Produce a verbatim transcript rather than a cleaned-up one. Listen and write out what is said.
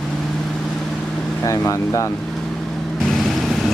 Came undone.